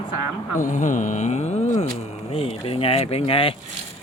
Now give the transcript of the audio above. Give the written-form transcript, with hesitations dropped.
3ครับ อื้อหือนี่เป็นไง เป็นไง